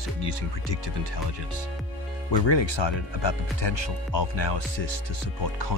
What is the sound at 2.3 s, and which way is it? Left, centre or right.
Speech, left.